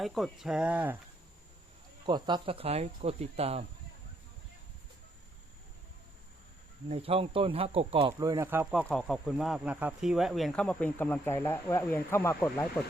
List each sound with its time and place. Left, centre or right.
0.0 s speech: centre
2.0 s speech: centre
6.8 s speech: right; by 12.8 s centre